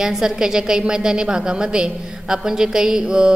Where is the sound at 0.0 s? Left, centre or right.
Centre.